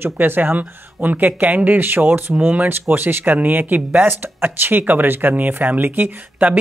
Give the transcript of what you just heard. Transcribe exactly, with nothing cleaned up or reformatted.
चुपके से हम उनके candid shots, movements कोशिश करनी है कि बेस्ट अच्छी कवरेज करनी है फैमिली की, तभी।